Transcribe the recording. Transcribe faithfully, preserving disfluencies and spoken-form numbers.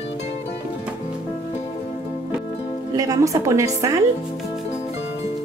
Le vamos a poner sal.